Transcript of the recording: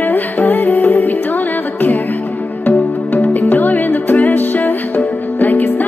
We don't ever care. Ignoring the pressure, like it's not.